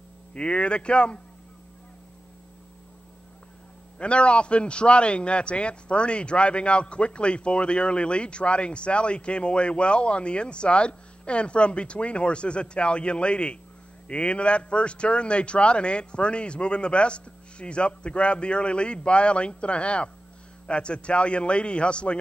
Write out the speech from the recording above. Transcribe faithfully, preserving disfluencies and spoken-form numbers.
Here they come. And they're off and trotting. That's Aunt Fernie driving out quickly for the early lead. Trotting Sally came away well on the inside, and from between horses, Italian Lady. Into that first turn they trot, and Aunt Fernie's moving the best. She's up to grab the early lead by a length and a half. That's Italian Lady hustling.